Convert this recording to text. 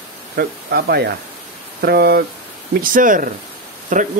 Truk apa ya? Truk mixer, truk.